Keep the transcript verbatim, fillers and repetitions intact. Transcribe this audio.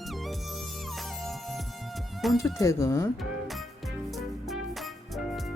본주택은.